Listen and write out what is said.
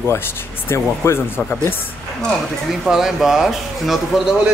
Goste. Você tem alguma coisa na sua cabeça? Não, vou ter que limpar lá embaixo, senão eu tô fora da roleta.